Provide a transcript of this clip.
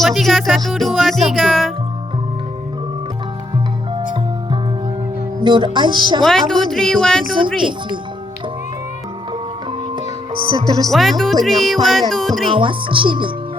3, 1, 2, 3. Nur Aisyah 1, 2, 3, 1, 2, 3. Seterusnya, 1, 2, 3, 1, 2, 3. Pengawas Cilik.